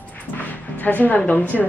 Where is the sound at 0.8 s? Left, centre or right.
Left.